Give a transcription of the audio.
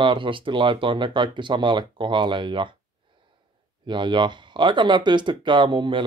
Määräisesti laitoin ne kaikki samalle kohdalle ja aika nätisti käy mun mielestä.